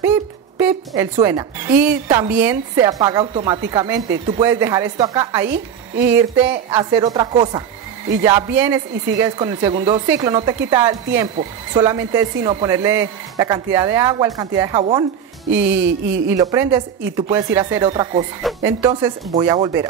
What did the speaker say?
Pip, pip, él suena. Y también se apaga automáticamente. Tú puedes dejar esto acá, ahí, e irte a hacer otra cosa. Y ya vienes y sigues con el segundo ciclo. No te quita el tiempo, solamente es sino ponerle la cantidad de agua, la cantidad de jabón y lo prendes y tú puedes ir a hacer otra cosa. Entonces voy a volver.